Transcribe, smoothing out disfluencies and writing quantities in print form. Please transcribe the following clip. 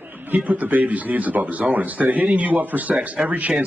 He put the baby's needs above his own instead of hitting you up for sex every chance.